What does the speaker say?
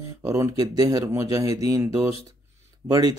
और उनके देहर मुजाहिदीन दोस्त बड़ी।